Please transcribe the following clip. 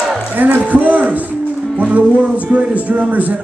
And of course, one of the world's greatest drummers in